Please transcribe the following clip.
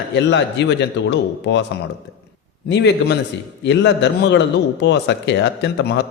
ಎಲ್ಲ ಜೀವಜಂತುಗಳು ಉಪವಾಸ ಮಾಡುತ್ತೆ. ನೀವೇ ಗಮನಿಸಿ, ಎಲ್ಲ ಧರ್ಮಗಳಲ್ಲೂ ಉಪವಾಸಕ್ಕೆ ಅತ್ಯಂತ ಮಹತ್ವ.